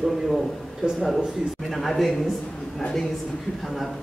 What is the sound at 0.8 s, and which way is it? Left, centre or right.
Speech, centre.